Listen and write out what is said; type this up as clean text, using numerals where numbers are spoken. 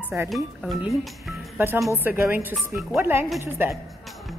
Sadly, only. But I'm also going to speak, what language was that?